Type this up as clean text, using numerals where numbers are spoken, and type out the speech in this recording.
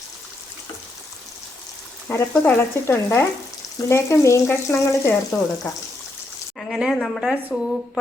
അരപ്പ് തിളച്ചിട്ടുണ്ട്. ഇതിലേക്ക് മീൻ കഷ്ണങ്ങൾ ചേർത്ത് കൊടുക്കാം. അങ്ങനെ നമ്മുടെ സൂപ്പർ.